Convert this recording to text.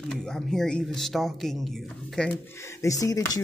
You. I'm here even stalking you, okay? They see that you.